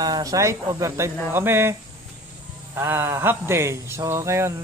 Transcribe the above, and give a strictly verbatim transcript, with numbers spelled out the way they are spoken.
Site, overtime po kami. Ah, half day. So ngayon,